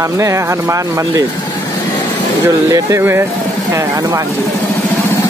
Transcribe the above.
सामने है हनुमान मंदिर, जो लेटे हुए हैं हनुमान जी।